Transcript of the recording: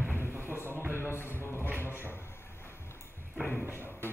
Pentru sau nu, dar eu astăzi zbor la Varșava. Prin Varșava.